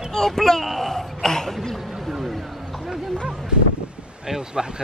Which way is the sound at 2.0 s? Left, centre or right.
Centre.